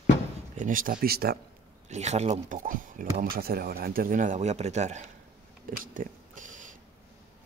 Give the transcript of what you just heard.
En esta pista lijarla un poco, lo vamos a hacer ahora. Antes de nada voy a apretar este.